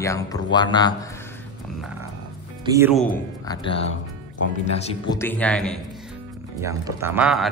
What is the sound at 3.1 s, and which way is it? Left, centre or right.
A man's voice, centre.